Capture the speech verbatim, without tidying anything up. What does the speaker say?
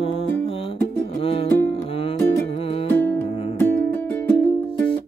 (no speech)